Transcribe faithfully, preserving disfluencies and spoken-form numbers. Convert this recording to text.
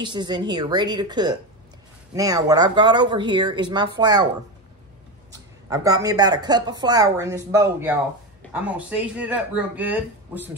Pieces in here ready to cook. Now, what I've got over here is my flour. I've got me about a cup of flour in this bowl, y'all. I'm gonna season it up real good with some